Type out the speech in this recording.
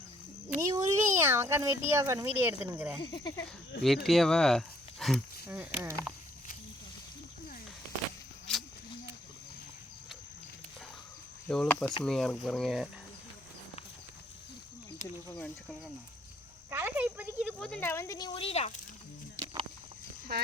நீ உருவீங்க உக்காந்து வெட்டியா உட்காந்து வீடியோ எடுத்துனுங்கிற. வெட்டியாவா? ம். எவ்வளோ பசுமையாக இருக்கு பாருங்க. கலக்கா இப்போதைக்கு இது போதும்டா, வந்து நீ உரிடா.